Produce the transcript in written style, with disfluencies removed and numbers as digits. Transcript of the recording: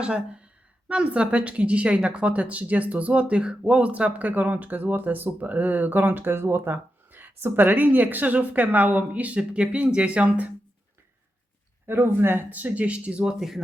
Mam zdrapeczki dzisiaj na kwotę 30 zł. Wow, zdrapkę, gorączkę złote, super, gorączkę złota, super linię, krzyżówkę małą i szybkie 50. Równe 30 zł.